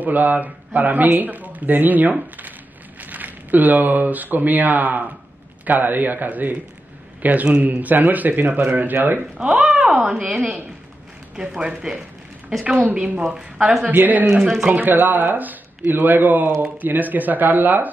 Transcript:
Popular para mí de niño. Los comía cada día casi, que es un sándwich de peanut butter and jelly. ¡Oh, nene! ¡Qué fuerte! Es como un Bimbo. Ahora os lo Vienen enseño, os lo enseño. Congeladas y luego tienes que sacarlas.